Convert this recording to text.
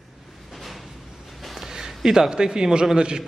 I tak, w tej chwili możemy lecieć.